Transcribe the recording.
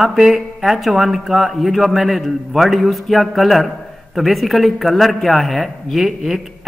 पे H1 का ये जो अब मैंने वर्ड यूज़ किया कलर, तो बेसिकली कलर क्या है, ये एक